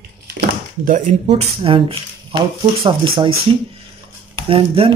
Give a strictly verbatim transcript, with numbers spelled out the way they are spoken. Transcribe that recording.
the inputs and outputs of this I C, and then